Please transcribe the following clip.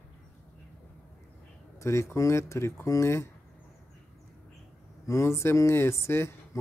Turi kumwe, turi kumwe, muze mwese.